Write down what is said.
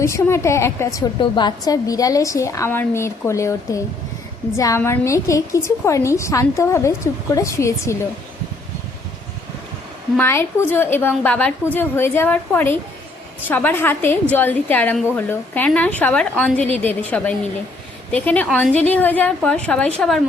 ওই সময়টায় একটা ছোট বাচ্চা বিড়াল এসে আমার মেয়ের কোলে ওঠে, যা আমার মেয়েকে কিছু করেনি, শান্তভাবে চুপ করে শুয়েছিল। মায়ের পুজো এবং বাবার পুজো হয়ে যাওয়ার পরে সবার হাতে জল দিতে আরম্ভ হলো, কেননা সবার অঞ্জলি দেবে সবাই মিলে। তো এখানে অঞ্জলি হয়ে যাওয়ার পর সবাই সবার।